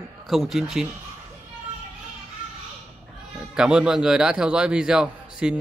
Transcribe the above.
099. Cảm ơn mọi người đã theo dõi video. Xin.